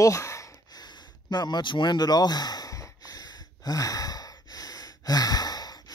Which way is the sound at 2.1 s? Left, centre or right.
Left.